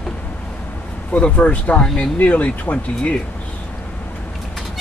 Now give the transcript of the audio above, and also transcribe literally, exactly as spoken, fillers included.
For the first time in nearly twenty years.